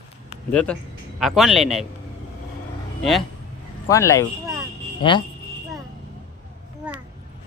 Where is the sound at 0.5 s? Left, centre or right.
Centre.